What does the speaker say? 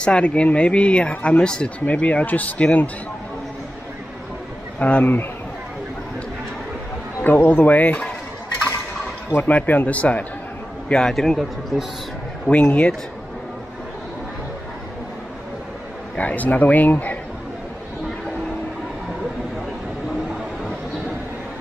Side again, maybe I missed it. Maybe I just didn't go all the way. What might be on this side? Yeah, I didn't go to this wing yet. Guys, another wing.